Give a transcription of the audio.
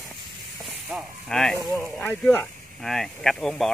Này. Ai chưa? Này, cắt ôm bỏ.